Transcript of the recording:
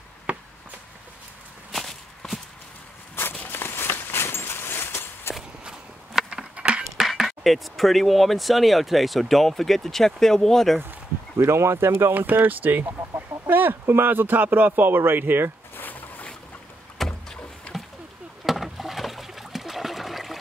It's pretty warm and sunny out today, so don't forget to check their water. We don't want them going thirsty. We might as well top it off while we're right here.